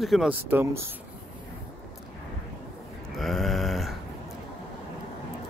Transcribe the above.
Onde que nós estamos?